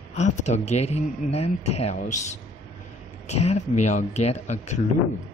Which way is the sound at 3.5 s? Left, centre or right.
Left.